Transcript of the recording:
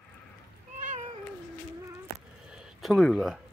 Tallulah.